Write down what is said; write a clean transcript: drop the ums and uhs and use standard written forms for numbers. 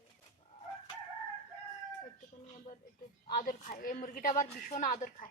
একটুখানি আবার একটু আদর খায় এই মুরগিটা, আবার ভীষণ আদর খায়।